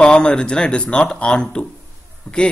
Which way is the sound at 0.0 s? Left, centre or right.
Centre.